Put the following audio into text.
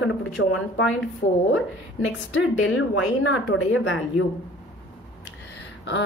கண்டுபிடிச்சோம்? 1.4. Next del Y நாட்டோடைய value.